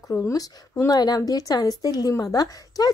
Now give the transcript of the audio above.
Kurulmuş. Bunlardan bir tanesi de Lima'da.